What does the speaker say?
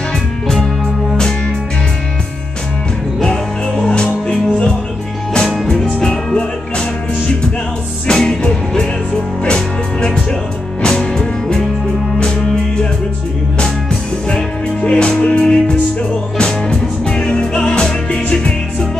Well, I know how things ought to be, and it's not quite like what you now see, but there's a faint reflection of quaint familiarity. The bank became a liquor store. It's near the bar in case you need some.